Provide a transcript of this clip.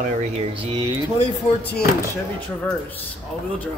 Over here, dude. 2014 Chevy Traverse, all-wheel drive.